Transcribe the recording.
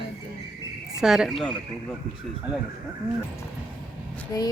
సరే. Programme fix చేసి. అలాగే.